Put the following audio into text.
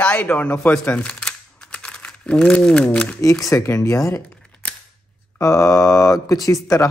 I don't know. First turn. ओ एक second यार, कुछ इस तरह।